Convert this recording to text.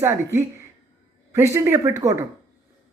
దేశానికి ప్రెసిడెంట్గా పెట్టుకోవటం.